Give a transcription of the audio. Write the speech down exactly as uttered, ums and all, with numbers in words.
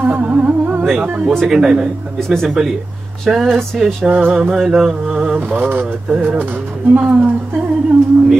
नहीं, वो second time है, इसमें सिंपल ही है। शस्य श्यामला मातरम। मातरम।